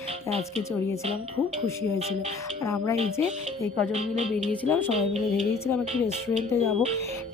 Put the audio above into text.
তাই আজকে চড়িয়েছিলাম, খুব খুশি হয়েছিল। আর আমরা এই যে এই কজন মিলে বেরিয়েছিলাম, সবাই মিলে ভেবেছিলাম একটু রেস্টুরেন্টে যাব।